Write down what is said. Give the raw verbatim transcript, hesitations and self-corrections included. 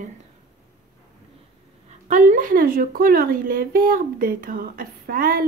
قال لنا هنا je colorie les verbes d'état، أفعال.